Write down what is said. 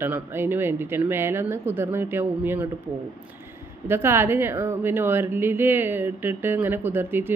അതിന് വേണ്ടിയിട്ടാണ്. മേലൊന്ന് കുതിർന്ന് കിട്ടിയാൽ ഉമി അങ്ങോട്ട് പോകും. ഇതൊക്കെ ആദ്യം പിന്നെ ഉരലിൽ ഇട്ടിട്ട് ഇങ്ങനെ കുതിർത്തിയിട്ട്.